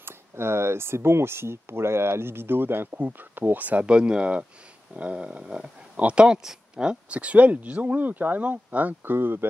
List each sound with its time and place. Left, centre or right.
0.0 s speech: right
3.8 s speech: right
9.0 s speech: right